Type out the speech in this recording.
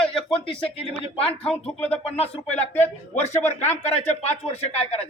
2900 केली, म्हणजे पान खाऊन थुकलं तर 50 रुपये लागते. वर्षभर काम करायचं, 5 वर्ष काय करायचं?